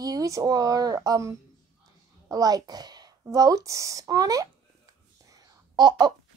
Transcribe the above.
Views or like votes on it. Oh.